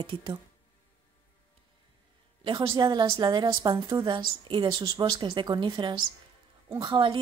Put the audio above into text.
Tito. Lejos ya de las laderas panzudas y de sus bosques de coníferas, un jabalí.